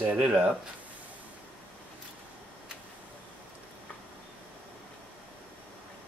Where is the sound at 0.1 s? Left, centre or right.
Right.